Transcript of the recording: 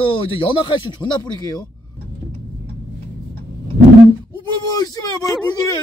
이제 염화칼슘 존나 뿌릴게요. 오, 뭐야, 씨발, 뭐야, 뭔 소리야.